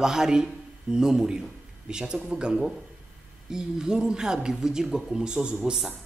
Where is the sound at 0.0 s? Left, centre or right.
Centre.